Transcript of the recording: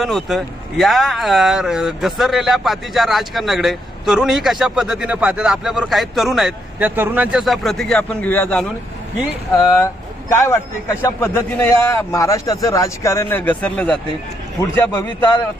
होतं. या घसरलेल्या पातीच्या राजकारणाकडे तरुण ही कशा पद्धतीने पाहतात? आपल्याबरोबर काही तरुण आहेत, त्या तरुणांच्या सुद्धा प्रतिक्रिया आपण घेऊया जाणून की काय वाटते, कशा पद्धतीने या महाराष्ट्राचं राजकारण घसरलं जाते, पुढच्या भविता.